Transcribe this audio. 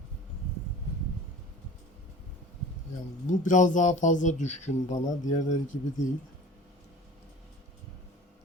Yani bu biraz daha fazla düşkün bana. Diğerleri gibi değil.